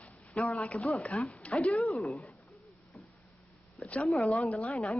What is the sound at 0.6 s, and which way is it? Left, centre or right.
Speech, left.